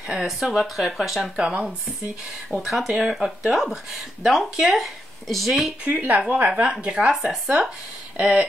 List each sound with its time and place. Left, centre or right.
0.1 s speech: centre
2.5 s speech: centre
5.9 s speech: right; by 8.5 s centre